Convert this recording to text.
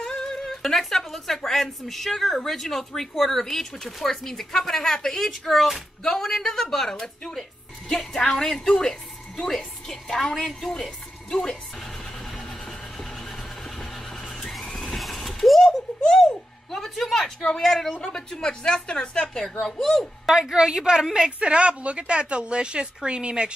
So next up, it looks like we're adding some sugar, original 3/4 of each, which of course means a cup and a half of each, girl, going into the butter. Let's do this. Get down and do this. Do this. Get down and do this. Do this. Woo, woo. A little bit too much, girl. We added a little bit too much zest in our step there, girl. Woo! All right, girl, you better mix it up. Look at that delicious creamy mixture.